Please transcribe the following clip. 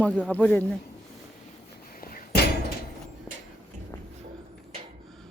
와버렸네.